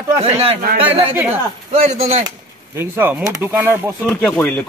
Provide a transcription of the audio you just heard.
আছে। নাই, নাই, নাই, নাই। দেখিছ, মোৰ দোকানৰ বস্তু কিয় কৰিলি?